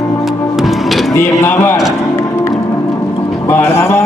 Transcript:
Вип на бар. Бар на бар.